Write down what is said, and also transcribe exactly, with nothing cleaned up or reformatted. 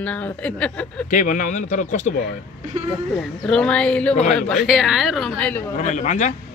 केही भन्न आउँदैन, तर कस्तो भयो? रमाइलो भयो, भाइ आयो, रमाइलो भयो। रमाइलो। भान्जा?